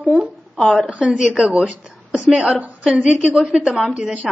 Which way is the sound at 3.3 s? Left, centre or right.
Centre.